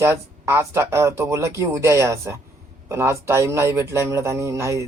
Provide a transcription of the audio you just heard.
तो बोलला की उद्या या असं, पण आज टाईम नाही भेटला मिळत आणि नाही.